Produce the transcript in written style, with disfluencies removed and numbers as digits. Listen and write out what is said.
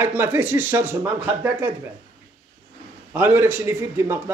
ما فيهش الشرشم، المخدة كتبان. غنوريك اللي في يدي ما.